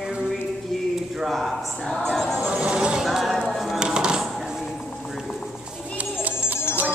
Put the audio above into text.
Very few drops. I've got 4 or 5 drops coming through.